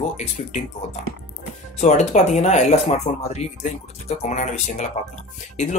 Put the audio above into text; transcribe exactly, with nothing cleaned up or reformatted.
X fifteen bro தான். So அடுத்து பார்த்தீங்கன்னா எல்லா ஸ்மார்ட் ஃபோன் மாதிரியும் இதுலையும் கொடுத்துருக்க காமனான விஷயங்களை பார்க்கலாம். இதில்.